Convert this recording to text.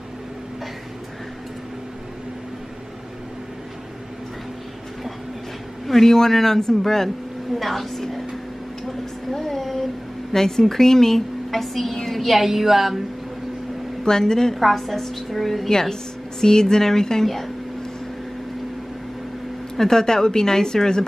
Or do you want it on some bread? No, I'll just eat it. It looks good. Nice and creamy. I see you, yeah, you blended it? Processed through the... Yes, seeds and everything. Yeah. I thought that would be nicer as a